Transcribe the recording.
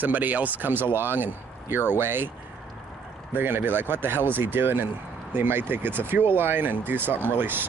Somebody else comes along and you're away, they're going to be like, what the hell is he doing? And they might think it's a fuel line and do something really